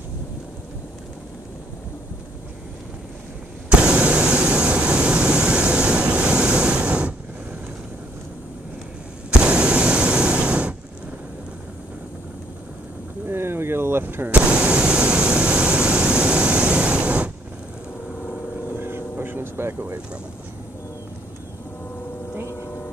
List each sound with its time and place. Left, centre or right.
3.6 s vehicle: right
9.4 s vehicle: right
13.3 s artillery fire: right
14.3 s vehicle: right
18.8 s vehicle: right